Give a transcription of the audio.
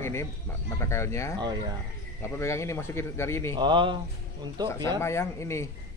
Ini mata kailnya. Oh ya. Bapak pegang ini, masukin dari ini. Oh, untuk sama yang ini.